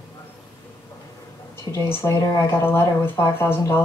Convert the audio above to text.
2 days later, I got a letter with $5,000.